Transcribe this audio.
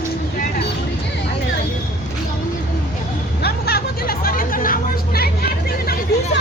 ನಮ್ಗಾಗೋದಿಲ್ಲ sir ಇದು. ನಾವು strike ಮಾಡ್ತೀವಿ. ನಮ್ಗೆ ದಿವ್ಸ.